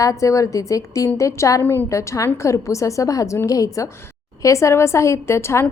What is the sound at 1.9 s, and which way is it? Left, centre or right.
A woman's voice, left.